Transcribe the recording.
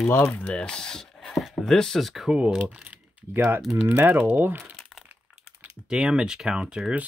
Love this. This is cool. You got metal damage counters.